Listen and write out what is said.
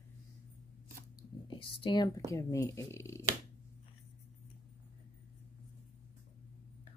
A stamp, give me a